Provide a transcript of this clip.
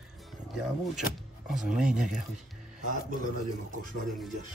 Nagyjából csak az a lényege, hogy... Hát maga nagyon okos, nagyon ügyes.